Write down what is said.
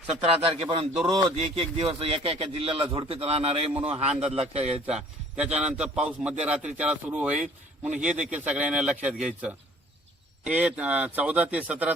17 तारखेपर्यंत दररोज एक एक दिवस एका एका जिल्ह्याला झोडपीत राहणार आहे, म्हणून हा अंदाज लक्षात घ्यायचा. त्याच्यानंतर पाऊस मध्यरात्रीच्याला सुरू होईल, म्हणून हे देखील सगळ्यांना लक्षात घ्यायचं. हे 14 ते 17.